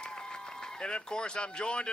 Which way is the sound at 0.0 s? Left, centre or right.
Left.